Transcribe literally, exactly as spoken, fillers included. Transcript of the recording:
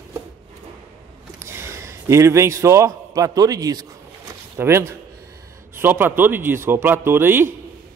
Ele vem só platô e disco, tá vendo? Só platô e disco, ó, o platô aí.